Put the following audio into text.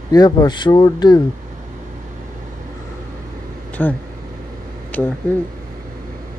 Yep, I sure do. Dang. What the heck?